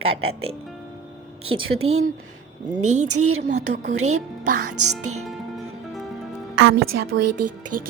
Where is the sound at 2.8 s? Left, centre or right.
Right.